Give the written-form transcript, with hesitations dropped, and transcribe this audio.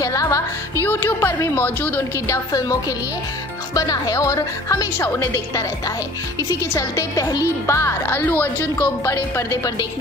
अलावा यूट्यूब पर भी मौजूद उनकी डब फिल्मों के लिए बना है और हमेशा उन्हें देखता रहता है। इसी के चलते पहली बार अल्लू अर्जुन को बड़े पर्दे पर देखने।